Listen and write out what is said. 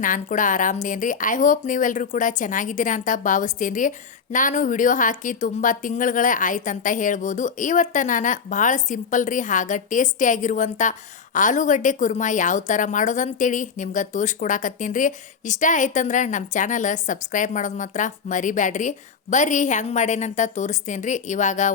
ನಾನು ಕೂಡ ಆರಾಮದೇನ್ರಿ. I hope ನೀವೆಲ್ಲರೂ ಕೂಡ ಚೆನ್ನಾಗಿದ್ದೀರಾ ಅಂತ ಭಾವಿಸ್ತೀನಿ ರೀ. ನಾನು ವಿಡಿಯೋ ಹಾಕಿ ತುಂಬ ತಿಂಗಳುಗಳೇ ಆಯ್ತಂತ ಹೇಳ್ಬೋದು. ಇವತ್ತು ನಾನು ಭಾಳ ಸಿಂಪಲ್ ರೀ ಹಾಗೆ ಟೇಸ್ಟಿಯಾಗಿರುವಂಥ ಆಲೂಗಡ್ಡೆ ಕುರ್ಮಾ ಯಾವ ಥರ ಮಾಡೋದಂತೇಳಿ ನಿಮ್ಗೆ ತೋರಿಸ್ಕೊಡಾಕತ್ತೀನಿ ರೀ. ಇಷ್ಟ ಆಯ್ತಂದ್ರೆ ನಮ್ಮ ಚಾನಲ್ ಸಬ್ಸ್ಕ್ರೈಬ್ ಮಾಡೋದು ಮಾತ್ರ ಮರಿಬ್ಯಾಡ್ರಿ. ಬರ್ರಿ, ಹೆಂಗೆ ಮಾಡೇನಂತ ತೋರಿಸ್ತೀನಿ ರೀ. ಇವಾಗ.